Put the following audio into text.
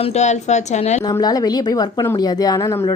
To Alpha channel. நம்மளால வெளியே போய் ஒர்க் பண்ண முடியாது. ஆனால் நம்மளோட